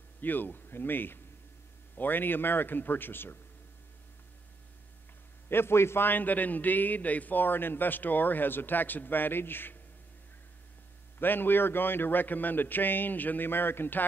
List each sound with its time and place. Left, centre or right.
0.2 s a man's voice: left
5.5 s a man's voice: left
11.1 s a man's voice: left